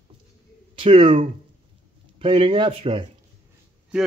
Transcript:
to painting abstract.